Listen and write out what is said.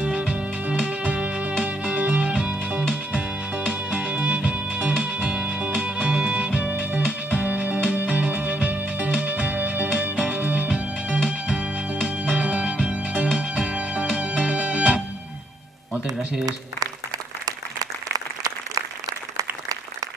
Moltes gràcies.